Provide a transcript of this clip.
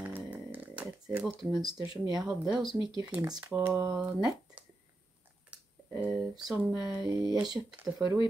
Et vottemønster som jeg hadde, og som ikke fins på nett. Som jeg kjøpte for henne i.